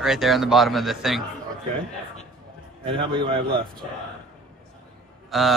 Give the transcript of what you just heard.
Right there on the bottom of the thing. Okay. And how many do I have left?